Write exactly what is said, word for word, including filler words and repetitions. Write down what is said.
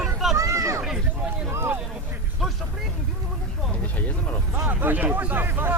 Той, що пригнув, він йому не дав. Ще є заморозка?